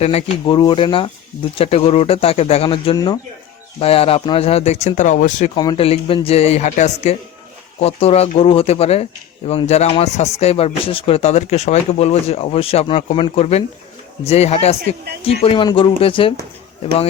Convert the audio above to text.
নাকি গরু ওঠে না, দু চারটে গরু ওঠে, তাকে দেখানোর জন্য। ভাই, আর আপনারা যারা দেখছেন তারা অবশ্যই কমেন্টে লিখবেন যে এই হাটে আজকে কতটা গরু হতে পারে। এবং যারা আমার সাবস্ক্রাইবার বিশেষ করে তাদেরকে সবাইকে বলবো যে অবশ্যই আপনারা কমেন্ট করবেন যে এই হাটে আজকে কী পরিমাণ গরু উঠেছে এবং।